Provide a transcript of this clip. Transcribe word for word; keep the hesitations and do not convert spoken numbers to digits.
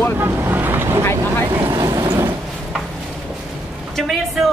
ហើយអស់ហើយ។ ជំរាបសួរ។